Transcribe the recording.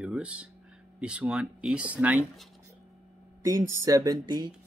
Euros. This one is 1970.